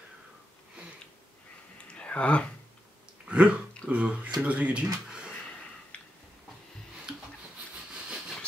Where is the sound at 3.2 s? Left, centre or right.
Centre.